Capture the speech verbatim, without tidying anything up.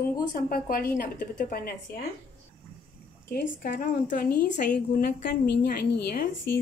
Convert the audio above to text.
Tunggu sampai kuali nak betul-betul panas ya. Okey, sekarang untuk ni saya gunakan minyak ni ya.